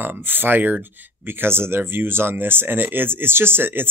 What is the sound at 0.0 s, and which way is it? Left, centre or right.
Speech, right.